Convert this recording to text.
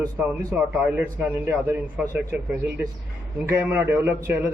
నడుస్తూ ఉంది. సో ఆ టాయిలెట్స్ కానివ్వండి, other infrastructure facilities ఇంకా ఏమైనా డెవలప్ చేయాలో.